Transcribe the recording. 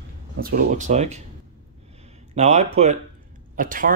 That's what it looks like. Now I put a